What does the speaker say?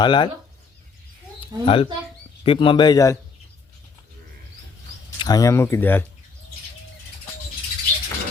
હાલ હાલ હાલ, પીપમાં બે હાલ, અહીંયા મૂકી દે હાલ.